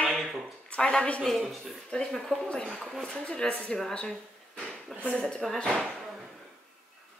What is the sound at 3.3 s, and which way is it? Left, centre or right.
Speech, left.